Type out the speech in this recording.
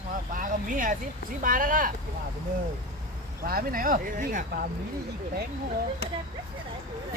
ปลาก็มีอ่ะ 10 บาทแล้วก็ ว่าไปเลย ปลาไม่ไหนอ่ะ นี่ปลามีนี่อีกแตงหัว